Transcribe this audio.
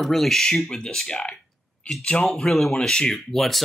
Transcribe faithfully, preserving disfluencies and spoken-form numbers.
Really shoot with this guy. You don't really want to shoot whatsoever.